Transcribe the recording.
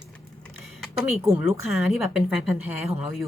ก็มีกลุ่มลูกค้าที่แบบเป็นแฟนพันธุ์แท้ของเราอยู่